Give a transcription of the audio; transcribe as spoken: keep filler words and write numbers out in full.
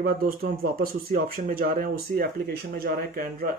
बाद दोस्तों हम वापस उसी ऑप्शन में जा रहे हैं, उसी एप्लीकेशन में जा रहे हैं, कैनरा।